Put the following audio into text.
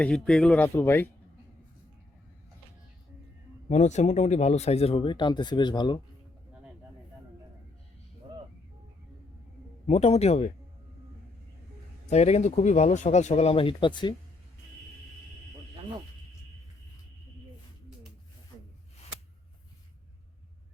Hit পেয়ে গেল রাতুল ভাই, মনে হচ্ছে মোটামুটি ভালো সাইজের হবে, টানতেছে বেশ ভালো, মোটামুটি হবে। তাই এটা কিন্তু খুবই ভালো, সকাল সকাল আমরা হিট পাচ্ছি।